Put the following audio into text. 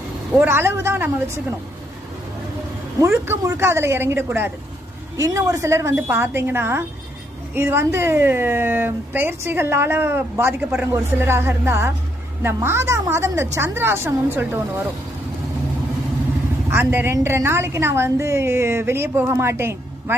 ஒரு அளவு தான் நம்ம வச்சுக்கணும், முழுக்க முழுக்க அதில் இறங்கிடக்கூடாது. இன்னும் ஒரு சிலர் வந்து பார்த்தீங்கன்னா இது வந்து பயிற்சிகளால் பாதிக்கப்படுறவங்க ஒரு சிலராக இருந்தால் இந்த மாதா மாதம் இந்த சந்திராசிரமம்னு சொல்லிட்டு ஒன்று வரும். அந்த 2.5 நாளைக்கு நான் வந்து வெளியே போக மாட்டேன்.